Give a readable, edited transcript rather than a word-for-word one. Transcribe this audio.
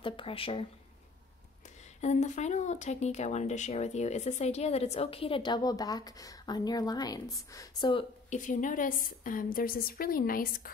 The pressure. And then the final technique I wanted to share with you is this idea that it's okay to double back on your lines. So if you notice, there's this really nice